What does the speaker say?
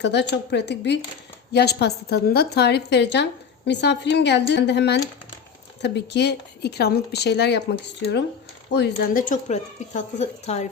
Kadar çok pratik bir yaş pasta tadında tarif vereceğim. Misafirim geldi. Ben de hemen tabii ki ikramlık bir şeyler yapmak istiyorum. O yüzden de çok pratik bir tatlı tarif.